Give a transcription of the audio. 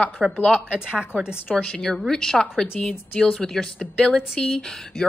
Chakra block, attack, or distortion. Your root chakra deals with your stability, your